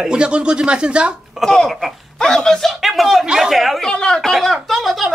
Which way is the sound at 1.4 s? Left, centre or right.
Centre.